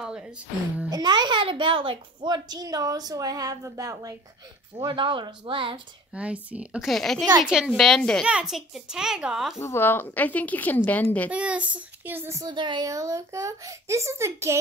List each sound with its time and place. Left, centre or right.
0.8 s a child's voice: right
4.7 s speech: right
6.1 s a child's voice: centre
6.8 s a child's voice: centre
7.4 s a child's voice: centre
7.7 s a child's voice: centre
8.3 s a child's voice: centre
9.6 s speech: left
11.2 s a child's voice: centre
12.4 s speech: right
12.8 s a child's voice: right